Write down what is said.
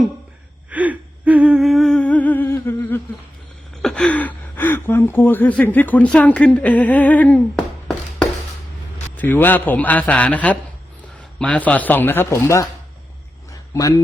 ความกลัวคือสิ่งที่คุณสร้างขึ้นเอง ถือว่าผมอาสานะครับ มาสอดส่องนะครับผมว่า มัน